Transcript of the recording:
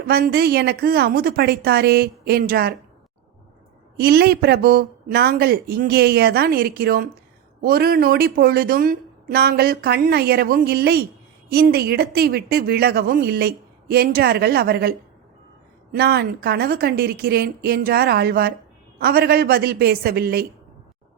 வந்து எனக்கு அமுது படைத்தாரே என்றார். இல்லை பிரபு, நாங்கள் இங்கேயேதான் இருக்கிறோம். ஒரு நொடி பொழுதும் நாங்கள் கண் அயரவும் இல்லை, இந்த இடத்தை விட்டு விலகவும் இல்லை என்றார்கள் அவர்கள். நான் கனவு கண்டிருக்கிறேன் என்றார் ஆழ்வார். அவர்கள் பதில் பேசவில்லை.